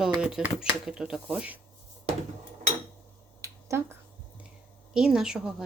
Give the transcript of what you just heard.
Зубчики то також. Так. І нашого.